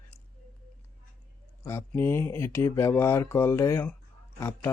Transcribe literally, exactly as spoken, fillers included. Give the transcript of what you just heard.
আপনি এটি ব্যবহার করলে আপনার।